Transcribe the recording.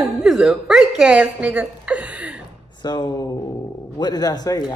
You's a freak ass nigga. So, what did I say?